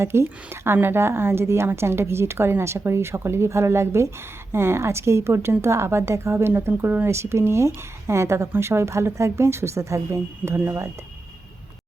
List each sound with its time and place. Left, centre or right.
0.0 s a woman's voice: right